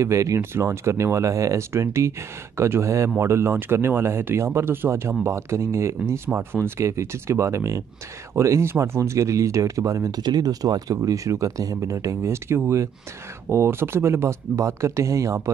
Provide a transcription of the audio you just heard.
Variants launch करने वाला है, S20 का जो है मॉडल लॉन्च करने वाला है। तो यहाँ पर दोस्तों आज हम बात करेंगे इन्हीं स्मार्टफोन्स के फीचर्स के बारे में और इन्हीं स्मार्टफोन्स के रिलीज डेट के बारे में। तो चलिए दोस्तों आज का वीडियो शुरू करते हैं बिना टाइम वेस्ट किए हुए। और सबसे पहले बात करते हैं यहाँ पर।